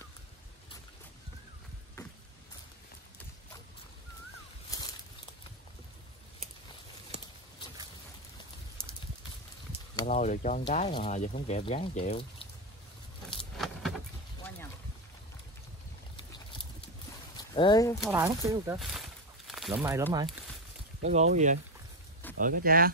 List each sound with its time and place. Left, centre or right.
4.6 s a sound: centre
9.7 s speech: left
13.6 s vehicle: centre
17.4 s speech: centre
18.0 s speech: centre
18.8 s a sound: centre
21.0 s speech: right